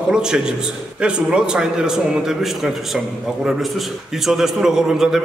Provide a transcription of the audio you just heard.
მხოლოდ შეჯიბრზე. ეს უბრალოდ საინტერესო მომენტები თქვენთვის, ანუ მაყურებლისთვის, იცოდეს თუ როგორ ვემზადებით.